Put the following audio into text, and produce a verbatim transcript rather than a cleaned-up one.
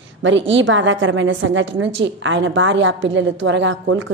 మరి ఈ బాధాకరమైన సంఘటన నుంచి ఆయన భార్య, పిల్లలు త్వరగా కోలుకు.